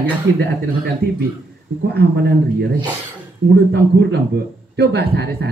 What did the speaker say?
Yakin dâ' atèna sampèyan dhibi'. Engko' amalan rèya, rè. Molaè tangghur lambâ'. Coba sarè-sarè.